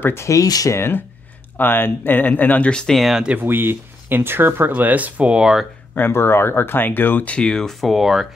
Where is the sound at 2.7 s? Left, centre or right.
Centre.